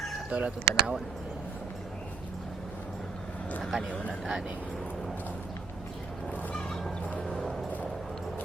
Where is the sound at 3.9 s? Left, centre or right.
Left.